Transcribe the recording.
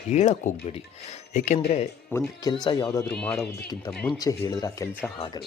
ಹೇಳಕ್ಕೆ ಹೋಗಬೇಡಿ. ಏಕೆಂದರೆ ಒಂದು ಕೆಲಸ ಯಾವುದಾದ್ರೂ ಮಾಡೋದಕ್ಕಿಂತ ಮುಂಚೆ ಹೇಳಿದ್ರೆ ಆ ಕೆಲಸ ಆಗಲ್ಲ.